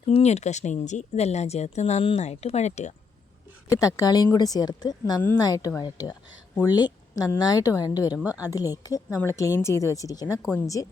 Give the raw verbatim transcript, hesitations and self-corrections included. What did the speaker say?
കുഞ്ഞൊരു കഷ്ണം ഇഞ്ചി, ഇതെല്ലാം ചേർത്ത് നന്നായിട്ട് വഴറ്റുക. തക്കാളിയും കൂടെ ചേർത്ത് നന്നായിട്ട് വഴറ്റുക. ഉള്ളി നന്നായിട്ട് വഴണ്ടി വരുമ്പോൾ അതിലേക്ക് നമ്മൾ ക്ലീൻ ചെയ്ത് വെച്ചിരിക്കുന്ന കൊഞ്ച്.